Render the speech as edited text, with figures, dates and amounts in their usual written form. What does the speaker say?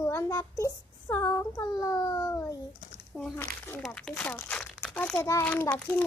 อันดับที่2กันเลยนะคะอันดับที่2ก็จะได้อันดับที่